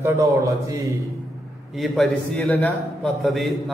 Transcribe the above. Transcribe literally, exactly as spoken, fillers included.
Methodology. ഈ പരിശീലന പദ്ധതി.